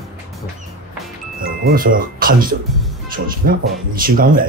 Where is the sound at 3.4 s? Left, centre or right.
Right.